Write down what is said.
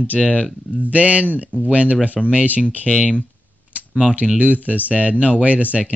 then when the Reformation came, Martin Luther said, no, wait a second.